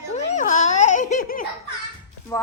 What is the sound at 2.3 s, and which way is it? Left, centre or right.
Speech, centre.